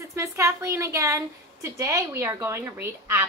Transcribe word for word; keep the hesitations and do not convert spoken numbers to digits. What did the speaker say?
It's Miss Kathleen again. Today we are going to read